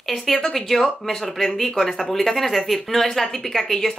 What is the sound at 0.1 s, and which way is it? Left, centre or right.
Speech, centre.